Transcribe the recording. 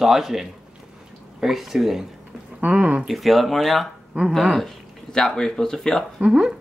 Massaging. Very soothing. Do you feel it more now? Is that what you're supposed to feel? Mm-hmm.